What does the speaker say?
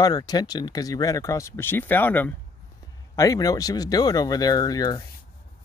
Caught her attention because he ran across, but she found him. I didn't even know what she was doing over there earlier.